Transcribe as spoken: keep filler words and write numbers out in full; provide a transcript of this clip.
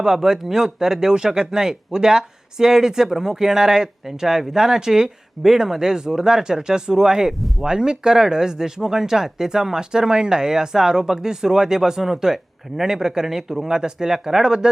याबाबत मी उत्तर देऊ शकत नाही. उद्या सीआयडीचे प्रमुख येणार आहेत. त्यांच्या या विधानाचीही बीडमध्ये जोरदार चर्चा सुरू आहे. वाल्मिक कराडच देशमुखांच्या हत्येचा मास्टर माइंड आहे असा आरोप अगदी सुरुवातीपासून होतोय. खंडणी प्रकरणी तुरुंगात असलेल्या कराडबद्दल.